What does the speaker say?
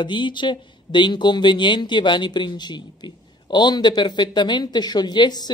Radice dei inconvenienti e vani principi, onde perfettamente sciogliesse.